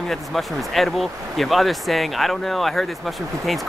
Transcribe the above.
That this mushroom is edible. You have others saying, I don't know, I heard this mushroom contains